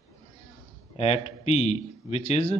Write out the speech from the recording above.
at P, which is